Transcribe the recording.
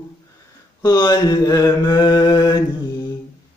والأماني.